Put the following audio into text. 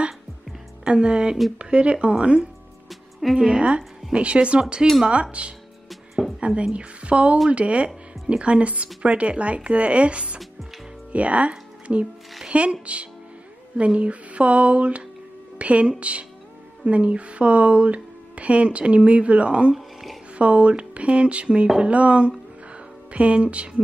And then you put it on. Yeah. Make sure it's not too much. And then you fold it and you kind of spread it like this. Yeah. And you pinch, and then you fold, pinch, and then you fold, pinch, and you move along. Fold, pinch, move along, pinch,